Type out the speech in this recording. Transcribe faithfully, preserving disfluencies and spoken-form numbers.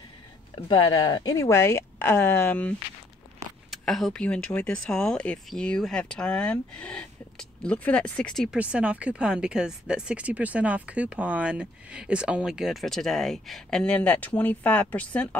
But uh, anyway, um, I hope you enjoyed this haul. If you have time, look for that sixty percent off coupon, because that sixty percent off coupon is only good for today. And then that twenty-five percent